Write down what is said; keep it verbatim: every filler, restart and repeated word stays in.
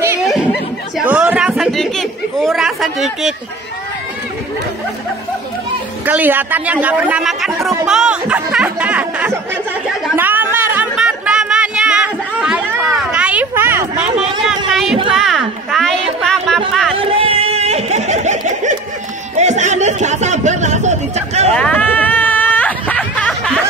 Kurang sedikit, kurang sedikit. Kelihatannya nggak pernah makan kerupuk. Nomor empat namanya Kaifa. Namanya Kaifa. Kaifa papat. Wes Anis gak sabar langsung dicekel. Ah.